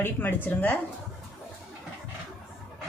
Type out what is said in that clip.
மடிப்பு மடிச்சிருங்க.